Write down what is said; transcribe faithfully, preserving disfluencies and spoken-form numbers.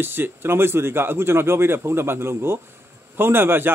ရှစ်ကျွန်တော်မိတ်ဆွေတွေကအခုကျွန်တော်ပြောပေးတဲ့ဖုန်းနံပါတ်နှစ်လုံးကိုဖုန်းနံပါတ်ရ။